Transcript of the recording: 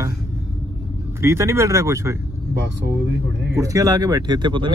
Free तो नहीं मिल रहा कुछ? बस वो ही होने। कुर्सियां ला के बैठे थे, पता।